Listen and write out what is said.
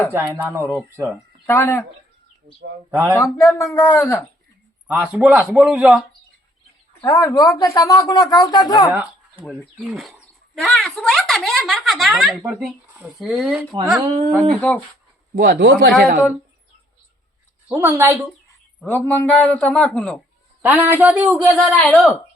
ચાઇનાનો રોપ છે. તાણે. તાણે. કમ્પ્લેન મંગાવ્યો છે. હા, શું બોલ, શું બોલું છે? હા, રોગ તો તમાકુનો કહું તો છો. અલ્યા, બોલકી. હા, શું બોલ્યા તમે? મારા ખાધા. ખબર નહીં પડતી. પછી પણ મેં તો બોધવો પડશે મંગાવ્યો તો. તારે. હું મંગાવી તું? રોગ મંગાવ્યો તો તમાકુનો. તને આ શોધી ઉગે છે રાયડો?